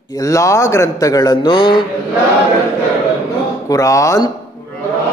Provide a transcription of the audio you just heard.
ಎಲ್ಲ ಗ್ರಂಥಗಳನ್ನು ಕುರಾನ್.